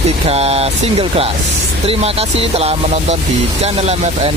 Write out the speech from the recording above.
3 single glass. Terima kasih telah menonton di channel MFN.